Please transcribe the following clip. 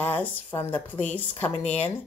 From the police coming in.